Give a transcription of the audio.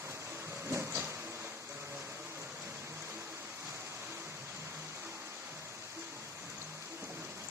(no speech)